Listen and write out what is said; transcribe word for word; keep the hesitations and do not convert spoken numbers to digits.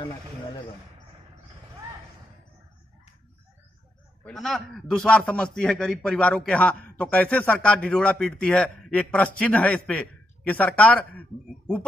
ना दुश्वार समझती है गरीब परिवारों के यहाँ, तो कैसे सरकार ढिढोरा पीटती है? एक प्रश्न चिन्ह है इस पे कि सरकार ऊपर।